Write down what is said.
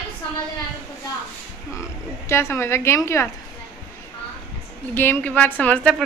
समझ रहा है मेरे को, जा। क्या समझ रहा? गेम की बात? गेम की बात समझता।